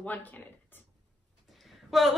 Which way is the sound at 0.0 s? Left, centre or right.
Left.